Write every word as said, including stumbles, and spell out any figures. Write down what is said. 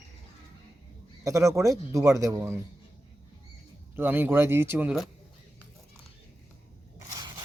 এতটা করে দুবার দেবো আমি। তো আমি গোড়ায় দিয়ে দিচ্ছি বন্ধুরা।